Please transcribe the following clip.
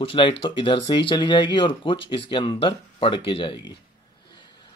कुछ लाइट तो इधर से ही चली जाएगी और कुछ इसके अंदर पड़ के जाएगी।